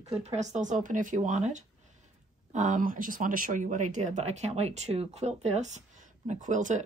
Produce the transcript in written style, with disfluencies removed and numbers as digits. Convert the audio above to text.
You could press those open if you wanted. I just wanted to show you what I did, but I can't wait to quilt this. I'm going to quilt it.